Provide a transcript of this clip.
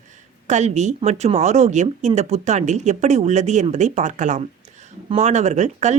கல்வி மற்றும் ஆரோக்கியம் இந்த புத்தாண்டில் எப்படி உள்ளது என்பதை பார்க்கலாம். மாணவர்கள் கல்வி.